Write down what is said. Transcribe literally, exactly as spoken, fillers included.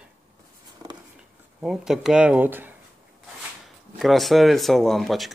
Вот такая вот красавица лампочка.